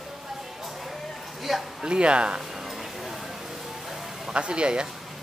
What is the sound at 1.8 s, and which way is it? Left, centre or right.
Speech, right.